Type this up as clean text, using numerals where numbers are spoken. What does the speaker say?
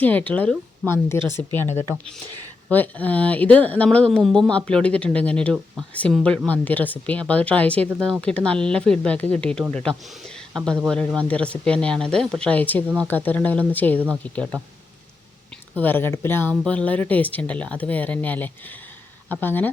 ആയിട്ടുള്ളൊരു മന്തി റെസിപ്പിയാണിത് കേട്ടോ. അപ്പോൾ ഇത് നമ്മൾ മുമ്പും അപ്ലോഡ് ചെയ്തിട്ടുണ്ട് ഇങ്ങനൊരു സിമ്പിൾ മന്തി റെസിപ്പി. അപ്പോൾ അത് ട്രൈ ചെയ്തത് നോക്കിയിട്ട് നല്ല ഫീഡ്ബാക്ക് കിട്ടിയിട്ടുണ്ട് കേട്ടോ. അപ്പോൾ അതുപോലെ ഒരു മന്തി റെസിപ്പി തന്നെയാണിത്. അപ്പോൾ ട്രൈ ചെയ്ത് നോക്കാത്തവരുണ്ടെങ്കിൽ ഒന്ന് ചെയ്ത് നോക്കിക്കോ കേട്ടോ. അപ്പോൾ വിറകടുപ്പിലാകുമ്പോൾ ഉള്ളൊരു ടേസ്റ്റ് ഉണ്ടല്ലോ, അത് വേറെ തന്നെയല്ലേ. അപ്പോൾ അങ്ങനെ.